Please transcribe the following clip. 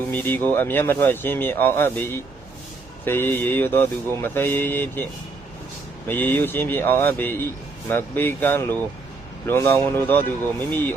မည်သည်ကို အမျက်မထွက်ခြင်းဖြင့် အောင်အပ်ပေ၏။ စိတ်ရေးရေရွတ်သောသူကို မစိတ်ရေးရေးဖြင့် မရေရွတ်ခြင်းဖြင့် အောင်အပ်ပေ၏။ မပေးကမ်းလို လွန်စွာဝန်တိုသောသူကို မိမိ၏